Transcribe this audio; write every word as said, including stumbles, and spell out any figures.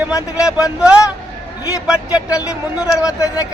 ಮುಖ್ಯಮಂತ್ರಿಗಳೇ ಬಂದು ಈ ಬಡ್ಜೆಟ್ ಅಲ್ಲಿ ಮುನ್ನೂರ ಅರವತ್ತೈದನೇ.